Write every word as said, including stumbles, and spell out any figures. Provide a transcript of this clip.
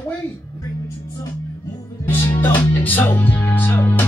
Wait. She thought and told me.